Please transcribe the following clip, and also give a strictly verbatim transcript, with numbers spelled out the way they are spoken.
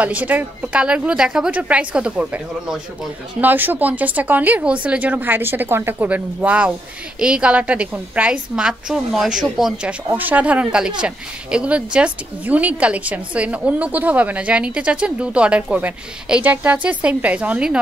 সেটার কালারগুলো দেখাবো। এটার প্রাইস কত পড়বে? এটা হলো নয়শো পঞ্চাশ টাকা। নয়শো পঞ্চাশ টাকা অনলি। হোলসেলের জন্য ভাইদের সাথে কন্ট্যাক্ট করবেন। ওয়াও, এই কালারটা দেখুন, প্রাইস মাত্র নয়শো পঞ্চাশ। অসাধারণ কালেকশন, এগুলো just unique collection. So অন্য কোথাও পাবে না। যারা নিতে চাচ্ছেন দ্রুত অর্ডার করবেন। এইটা একটা আছে, same price only.